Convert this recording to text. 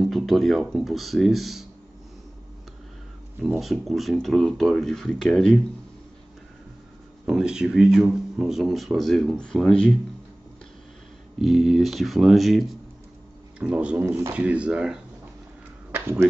Tutorial com vocês do nosso curso introdutório de FreeCAD. Então, neste vídeo nós vamos fazer um flange, e este flange nós vamos utilizar o